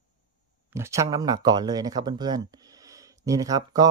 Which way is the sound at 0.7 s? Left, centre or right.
Centre.